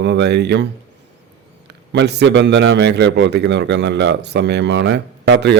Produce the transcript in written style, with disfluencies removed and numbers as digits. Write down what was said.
ായിരിക്കും. മത്സ്യബന്ധന മേഖലയിൽ പ്രവർത്തിക്കുന്നവർക്ക് നല്ല സമയമാണ്. രാത്രി.